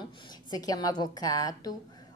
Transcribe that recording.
Isso aqui é um avocado.